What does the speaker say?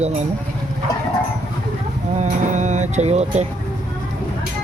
Ano? Chayote.